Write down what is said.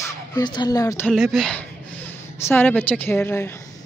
ये थल्ले और थल्ले पे सारे बच्चे खेल रहे हैं।